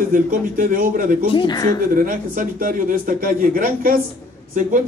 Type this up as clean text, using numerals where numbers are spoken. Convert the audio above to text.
Del Comité de Obra de Construcción de Drenaje Sanitario de esta calle Granjas se encuentra.